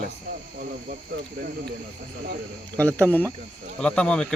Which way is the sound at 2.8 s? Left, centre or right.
Centre.